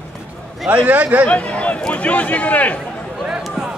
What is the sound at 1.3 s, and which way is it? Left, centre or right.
Speech, left.